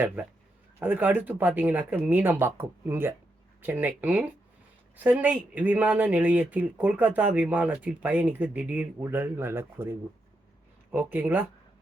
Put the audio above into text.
அதுக்கு அடுத்து பார்த்தீங்கன்னாக்க மீனம்பாக்கம், இங்கே சென்னை. சென்னை விமான நிலையத்தில் கொல்கத்தா விமானத்தில் பயணிக்கு திடீர் உடல் நலக்குறைவு. ஓகேங்களா?